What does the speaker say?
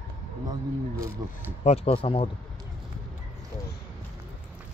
Na nim miliard. Chodź po samochód.